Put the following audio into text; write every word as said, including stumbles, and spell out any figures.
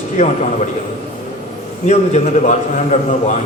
ഹിസ്റ്ററിയോ മറ്റുമാണ് പഠിക്കുന്നത്. നീ ഒന്ന് ചെന്നിട്ട് ബാലകൃഷ്ണന്റെ അടുത്ത് വാങ്ങി.